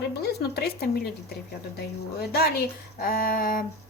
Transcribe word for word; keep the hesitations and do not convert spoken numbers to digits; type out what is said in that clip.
Приблизно триста мілілітрів я додаю. Далі е,